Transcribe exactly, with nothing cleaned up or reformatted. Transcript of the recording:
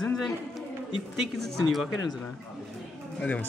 全然一滴ずつに分けるんじゃない？あ、でも。